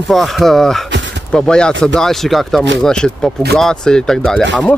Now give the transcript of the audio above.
Побояться дальше, как там, значит, попугаться и так далее. А можно